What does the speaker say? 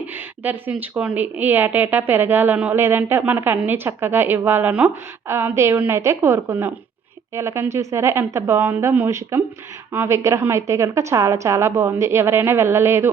దర్శించుకోండి. ఈ ఏటేటా పెరగాలనో లేదంటే మనకు అన్నీ చక్కగా ఇవ్వాలనో దేవుణ్ణి అయితే కోరుకుందాం. ఎలకని చూసారా ఎంత బాగుందో మూషికం విగ్రహం అయితే కనుక చాలా చాలా బాగుంది. ఎవరైనా వెళ్ళలేదు.